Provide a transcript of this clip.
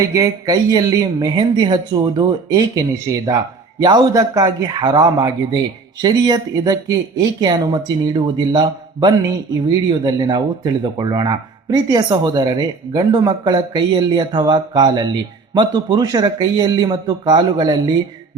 ಕೈಯಲ್ಲಿ ಮೆಹಂದಿ ಹಚ್ಚುವುದು ಏಕೆ ನಿಷೇಧ? ಯಾವುದಕ್ಕಾಗಿ ಹರಾಮ್ ಆಗಿದೆ? ಶರೀಯತ್ ಇದಕ್ಕೆ ಏಕೆ ಅನುಮತಿ ನೀಡುವುದಿಲ್ಲ? ಬನ್ನಿ, ಈ ವಿಡಿಯೋದಲ್ಲಿ ನಾವು ತಿಳಿದುಕೊಳ್ಳೋಣ. ಪ್ರೀತಿಯ ಸಹೋದರರೇ, ಗಂಡು ಮಕ್ಕಳ ಕೈಯಲ್ಲಿ ಅಥವಾ ಕಾಲಲ್ಲಿ ಮತ್ತು ಪುರುಷರ ಕೈಯಲ್ಲಿ ಮತ್ತು ಕಾಲುಗಳಲ್ಲಿ.